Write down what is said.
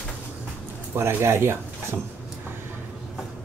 What I got here, some